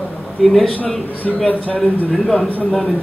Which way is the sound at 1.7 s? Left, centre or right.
Centre.